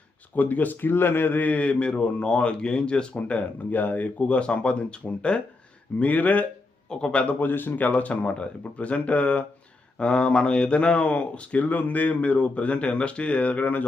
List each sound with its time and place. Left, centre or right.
0.3 s speech: left
6.8 s a man's voice: centre
7.2 s speech: left